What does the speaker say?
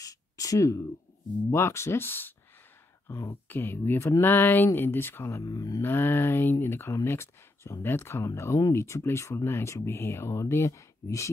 Two boxes. Okay, we have a 9 in this column, 9 in the column next. So in that column, the only two places for 9 should be here or there. We see.